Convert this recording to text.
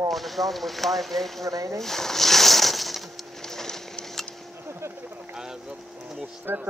Arnesson with 5 gates remaining.